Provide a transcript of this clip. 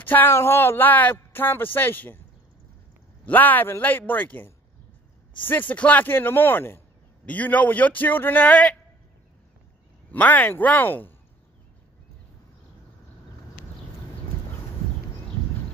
Town Hall live conversation. Live and late breaking. 6 o'clock in the morning. Do you know where your children are at? Mine grown.